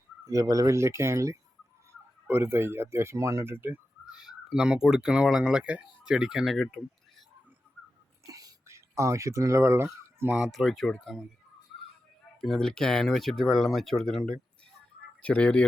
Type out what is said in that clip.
ഇതേപോലെ വലിയ ക്യാനിൽ ഒരു തൈ അത്യാവശ്യം മണ്ണിട്ടിട്ട് നമുക്ക് കൊടുക്കുന്ന വളങ്ങളൊക്കെ ചെടിക്ക് തന്നെ കിട്ടും. ആവശ്യത്തിനുള്ള വെള്ളം മാത്രം ഒഴിച്ച് കൊടുത്താൽ മതി. പിന്നെ അതിൽ ക്യാൻ വെച്ചിട്ട് വെള്ളം വെച്ച് കൊടുത്തിട്ടുണ്ട്. ചെറിയൊരു.